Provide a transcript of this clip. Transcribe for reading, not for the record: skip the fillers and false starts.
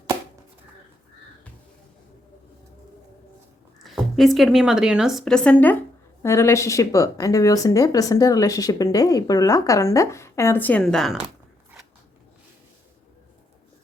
Please guide me, Mother Universe. Present relationship, എന്റെ വ്യൂസിന്റെ present റിലേഷൻഷിപ്പിന്റെ ഇപ്പോഴുള്ള current energy എന്താണ്?